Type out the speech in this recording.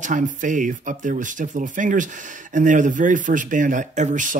All-time fave, up there with Stiff Little Fingers, and they are the very first band I ever saw.